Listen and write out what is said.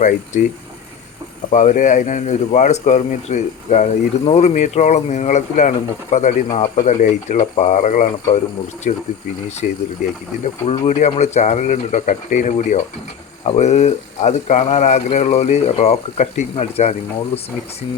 Height. അപ്പോൾ അവർ അതിന് ഒരുപാട് സ്ക്വയർ മീറ്റർ, 200 മീറ്ററോളം നീളത്തിലാണ് 30 അടി 40 അടി ഹൈറ്റുള്ള പാറകളാണ് ഇപ്പോൾ അവർ മുറിച്ചെടുത്ത് ഫിനിഷ് ചെയ്ത് റെഡിയാക്കി. ഇതിന്റെ ഫുൾ വീഡിയോ നമ്മൾ ചാനലുണ്ട് കേട്ടോ, കട്ട് ചെയ്യുന്ന വീഡിയോ. അപ്പോൾ അത് കാണാൻ ആഗ്രഹമുള്ളവർ റോക്ക് കട്ടിങ് അടിച്ചാൽ മതി, മോളൂസ് മിക്സിങ്.